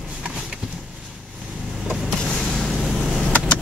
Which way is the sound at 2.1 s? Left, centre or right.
Centre.